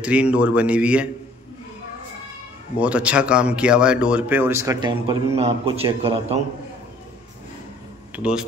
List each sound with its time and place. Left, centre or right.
0.0 s speech: centre
2.8 s speech: centre; by 6.4 s right
8.2 s speech: centre